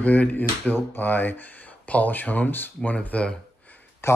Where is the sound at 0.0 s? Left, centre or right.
Left.